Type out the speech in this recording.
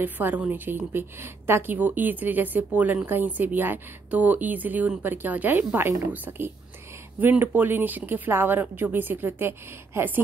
फर होने चाहिए इन पे, ताकि वो ईजिली जैसे पोलन कहीं से भी आए तो वो ईजिली उन पर क्या हो जाए, बाइंड हो सके। विंड पोलिनेशन के फ्लावर जो बेसिकली होते हैं।